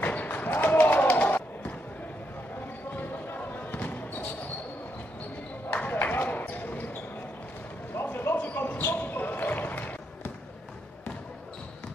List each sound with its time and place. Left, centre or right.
0.0 s a sound: left
2.9 s basketball bounce: left
5.7 s basketball bounce: left
7.9 s basketball bounce: left